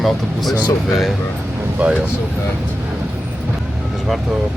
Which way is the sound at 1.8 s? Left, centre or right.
Centre.